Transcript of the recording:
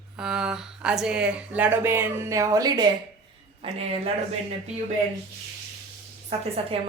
આજે લાડોબેન ને હોલિડે અને લાડોબેન ને પિયુબેન સાથે સાથે.